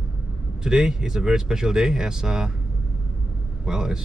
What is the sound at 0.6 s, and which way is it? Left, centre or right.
Speech, centre.